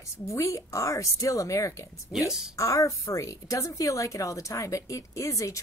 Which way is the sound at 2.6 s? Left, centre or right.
Left.